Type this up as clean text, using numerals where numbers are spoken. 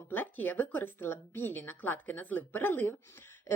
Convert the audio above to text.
Комплекті я використала білі накладки на злив-перелив.